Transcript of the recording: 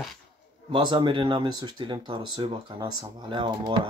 Ma zameren amen so uštilem taro sojba akana sabale, ama mora.